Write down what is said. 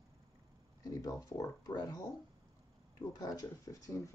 Eddie Belfour, Brett Hull. Dual patch out of 15 for